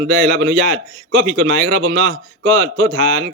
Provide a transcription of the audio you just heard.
ได้รับอนุญาตก็ผิดกฎหมายครับผมเนาะก็โทษฐาน